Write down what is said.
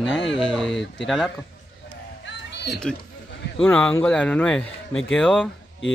Y tiré al arco. Un gol a los 9. Me quedó.